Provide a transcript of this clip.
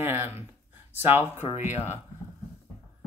South Korea.